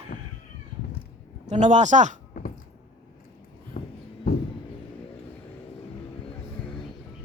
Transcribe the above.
Ito nabasa.